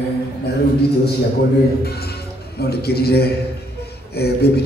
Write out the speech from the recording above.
Na rĩu details ciakwa nĩ no ndĩkĩrire baby.